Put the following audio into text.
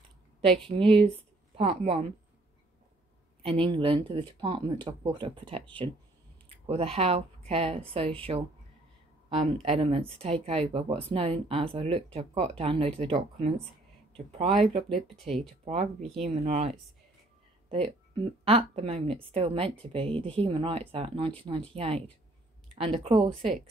They can use Part 1 in England, the Department of Border Protection, for the health, care, social elements to take over what's known as, I looked, I've got downloaded the documents, deprived of liberty, deprived of your human rights. They, at the moment, it's still meant to be the Human Rights Act 1998 and the Clause 6.